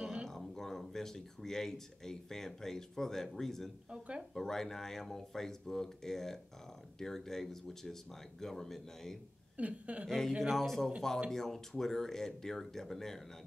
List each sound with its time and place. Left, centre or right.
0.0 s a sound: centre
0.3 s speech: centre
3.9 s a woman's voice: centre
4.3 s speech: centre
9.6 s a woman's voice: right
10.0 s speech: centre